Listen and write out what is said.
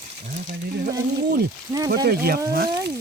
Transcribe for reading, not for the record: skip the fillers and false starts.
ไปเรื่อยๆ โอ้ นี่ นั่น เขาจะเหยียบหัว